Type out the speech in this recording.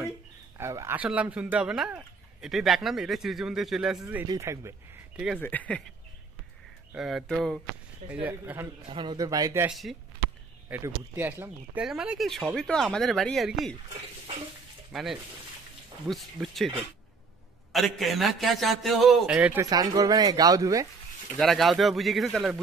আসল নাম শুনতে হবে না, এটাই ডাকনাম, এটাই চিরজীবন থেকে চলে আসছে, এটাই থাকবে, ঠিক আছে? তো এই যে এখন এখন ওদের বাড়িতে আসছি, একটু ঘুরতে আসলাম। ঘুরতে আসলাম মানে কি, সবই তো আমাদের বাড়ি আর কি, মানে বুঝছোই তো। अरे कहना क्या चाहते हो? এই একটু স্নান করবে না, গাও ধুবে। যারা গাও ধোয়া বুঝে গেছে তাহলে।